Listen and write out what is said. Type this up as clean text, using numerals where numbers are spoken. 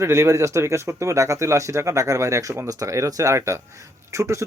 Delivery চার্জটা বিকাশ করতে হবে। ঢাকাতে হলে 80 টাকা, ঢাকার বাইরে 150 টাকা। এটা হচ্ছে আরেকটা ছোটো ছোটো।